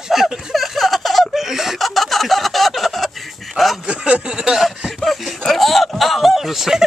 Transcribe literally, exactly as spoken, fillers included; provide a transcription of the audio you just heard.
I'm good. Oh, oh shit!